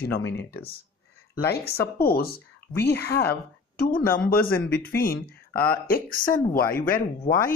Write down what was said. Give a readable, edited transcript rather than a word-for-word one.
denominators. Like suppose we have two numbers in between x and y, where y